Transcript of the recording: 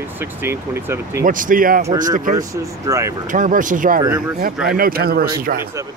16, 2017. What's the case? Versus Driver. Turner versus Driver. Turner versus Driver. Yep, I know Turner versus Driver.